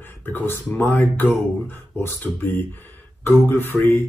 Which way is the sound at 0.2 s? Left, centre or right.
Left.